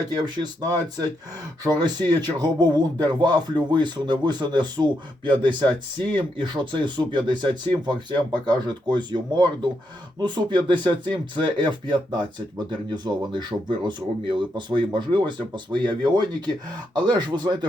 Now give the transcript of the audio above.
F-16, що Росія чергову вундервафлю висуне Су-57, і що цей Су-57 всім покаже козью морду. Ну, Су-57 – це F-15 модернізований, щоб ви розуміли, по своїм можливостям, по своїй авіоніки. Але ж ви знаєте,